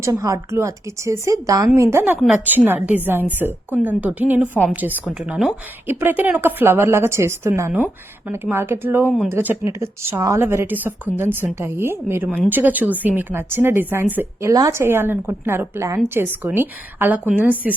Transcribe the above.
కొంచెం hard glue అతికిచ్చేసి దాని మీద నాకు నచ్చిన డిజైన్స్ కుందన్ తోటి నేను ఫామ్ చేసుకుంటున్నాను. ఇప్పుడైతే నేను ఒక ఫ్లవర్ లాగా చేస్తున్నాను. మనకి మార్కెట్లో ముందుగా చెప్పినట్టుగా చాలా వెరైటీస్ ఆఫ్ కుందన్స్ ఉంటాయి. మీరు మంచిగా చూసి మీకు నచ్చిన డిజైన్స్ ఎలా చేయాలనుకుంటున్నారో ప్లాన్ చేసుకొని అలా కుందన్స్.